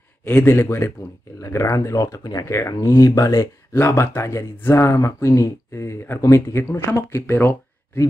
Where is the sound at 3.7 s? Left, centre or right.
Left.